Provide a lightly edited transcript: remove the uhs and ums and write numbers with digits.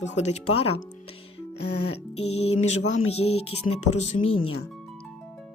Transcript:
Виходить пара, і між вами є якісь непорозуміння.